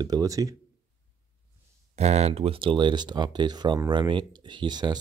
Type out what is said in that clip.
Ability. And with the latest update from Remy, he says